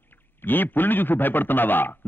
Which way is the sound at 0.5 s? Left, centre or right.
Left.